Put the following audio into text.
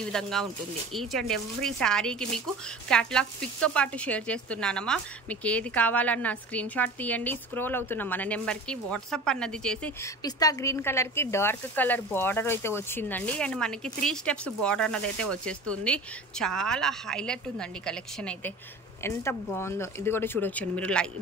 ఈ విధంగా ఉంటుంది. Each and every శారీకి మీకు క్యాట్లాగ్ పిక్తో పాటు షేర్ చేస్తున్నానమ్మా. మీకు ఏది కావాలన్నా స్క్రీన్ షాట్ తీయండి. స్క్రోల్ అవుతున్న మన నెంబర్కి వాట్సాప్ అన్నది చేసి పిస్తా గ్రీన్ కలర్కి dark colour border అయితే వచ్చిందండి. అండ్ మనకి 3 స్టెప్స్ బార్డర్ అన్నది అయితే వచ్చేస్తుంది. చాలా హైలైట్ ఉందండి కలెక్షన్ అయితే, ఎంత బాగుందో. ఇది కూడా చూడొచ్చండి మీరు.